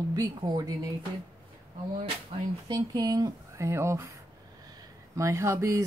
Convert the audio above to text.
Be coordinated. I'm thinking of my hubby's.